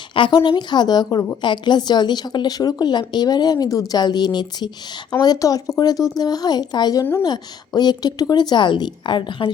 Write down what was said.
এখন আমি খাওয়া দাওয়া করবো। এক গ্লাস জল দিয়ে সকালটা শুরু করলাম। এবারে আমি দুধ জাল দিয়ে নিচ্ছি। আমাদের তো অল্প করে দুধ নেওয়া হয়, তাই জন্য না ওই একটু একটু করে জাল দিই। আর হাঁড়ি।